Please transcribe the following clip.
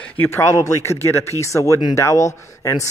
You probably could get a piece of wooden dowel and